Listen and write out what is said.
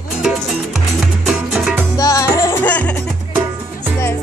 Да. Знаю.